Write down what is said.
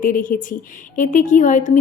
রেখেছি। এতে কি হয়, তুমি